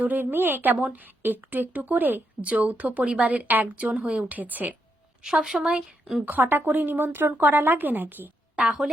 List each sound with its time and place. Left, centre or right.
0.0 s speech: right
0.8 s a woman's voice: right
1.0 s a woman's voice: right
2.4 s a woman's voice: right
3.9 s a woman's voice: centre
4.3 s a woman's voice: right
5.2 s a woman's voice: centre
6.2 s a woman's voice: right
8.5 s a woman's voice: right